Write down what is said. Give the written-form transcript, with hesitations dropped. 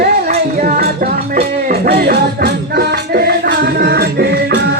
ஐயா தாமே. ஐயா தன்னானே நானே.